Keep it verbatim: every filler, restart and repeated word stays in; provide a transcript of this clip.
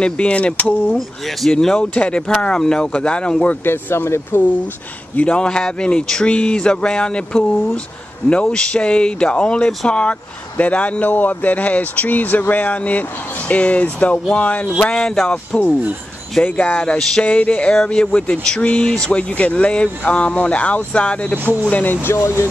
To be in the pool. Yes, you know Teddy Parham know, because I don't worked at some of the pools. You don't have any trees around the pools. No shade. The only park that I know of that has trees around it is the one Randolph Pool. They got a shaded area with the trees where you can lay um, on the outside of the pool and enjoy yourself.